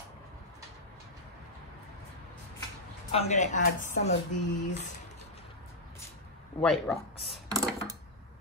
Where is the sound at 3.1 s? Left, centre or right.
Left.